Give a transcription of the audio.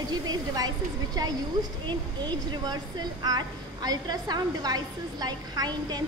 Energy-based devices which are used in age reversal are ultrasound devices like high intensity.